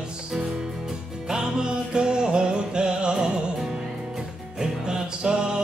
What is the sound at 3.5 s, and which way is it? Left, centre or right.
Music, centre.